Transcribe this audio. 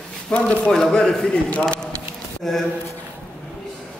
Quando poi la guerra è finita,